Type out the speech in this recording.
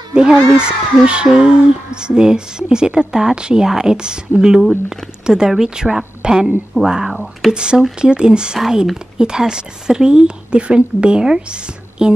They have this crochet. What's this? Is it attached? Yeah, it's glued to the retract pen. Wow. It's so cute inside. It has three different bears.